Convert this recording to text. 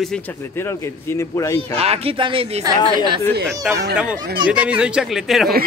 Dicen chacletero al que tiene pura hija. Aquí también dice así, así es. Yo también soy chacletero.